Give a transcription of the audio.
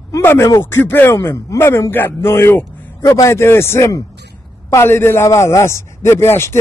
M pa menm okipe yo menm. M pa menm gad non yo. Yo pa enterese m. Pale de Lavalas, de PHT.